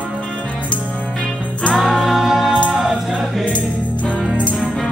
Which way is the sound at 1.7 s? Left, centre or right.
Centre.